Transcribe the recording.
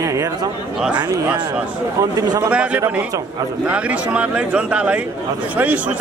यहाँ हेर्छौँ, हामी यहाँ अन्तिमसम्म बसेर बुझ्छौँ। नागरिक समाजलाई, जनतालाई सही सूचना।